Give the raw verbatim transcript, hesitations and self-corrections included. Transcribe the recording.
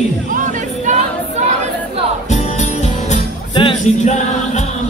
Fixi klar.